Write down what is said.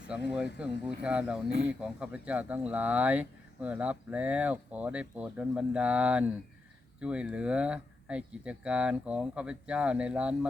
สังเวยเครื่องบูชาเหล่านี้ของข้าพเจ้าทั้งหลาย เมื่อรับแล้วขอได้โปรดดลบันดาล ช่วยเหลือให้กิจการของข้าพเจ้าในร้าน